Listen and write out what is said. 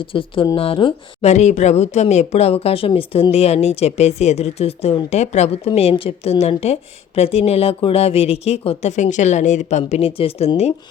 చూస్తున్నారు. మరి ప్రభుత్వం ఎప్పుడు అవకాశం ఇస్తుంది అని చెప్పేసి ఎదురు చూస్తూ ఉంటే ప్రభుత్వం ఏం చెప్తుందంటే ప్రతి నెల కూడా వీరికి కొత్త పెన్షన్లు అనేది పంపిణీ చేస్తుంది.